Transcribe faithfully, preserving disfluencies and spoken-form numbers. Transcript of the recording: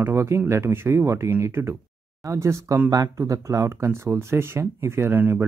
Not working, let me show you what you need to do. Now just come back to the cloud console session if you are unable.